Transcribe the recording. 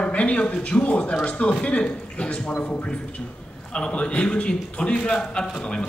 Many of the jewels that are still hidden in this wonderful prefecture. この入り口に鳥居があったと思います。